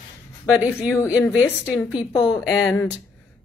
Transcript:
But if you invest in people and